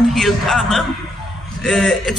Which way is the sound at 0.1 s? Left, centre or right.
Centre.